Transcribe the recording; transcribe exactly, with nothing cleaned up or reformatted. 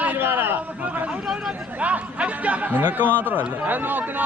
നിങ്ങൾക്ക് മാത്രമല്ല.